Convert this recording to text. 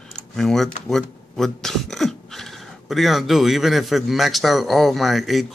I mean, what are you gonna do? Even if it maxed out all of my 8